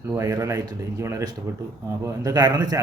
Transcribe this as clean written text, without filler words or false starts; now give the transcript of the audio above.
വൈറലായിട്ടുണ്ട്. എനിക്ക് വളരെ ഇഷ്ടപ്പെട്ടു. അപ്പോൾ എന്താ കാരണം എന്ന് വെച്ചാൽ